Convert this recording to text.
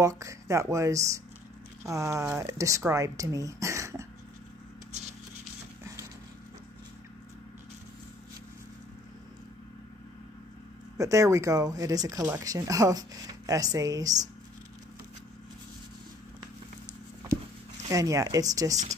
Book that was described to me. But there we go. It is a collection of essays. And yeah, it's just